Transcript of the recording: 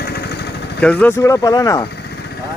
ಕೆಲಸದ ಹಸುಗಳ ಫಲನಾ?